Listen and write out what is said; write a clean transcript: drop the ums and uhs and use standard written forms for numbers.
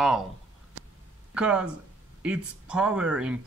Because its power.